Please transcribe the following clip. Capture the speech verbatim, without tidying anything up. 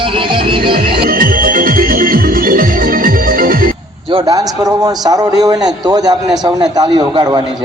જો dance performance સારો રહ્યો હોય ને તો જ આપને સૌને તાલીઓ વગાડવાની છે.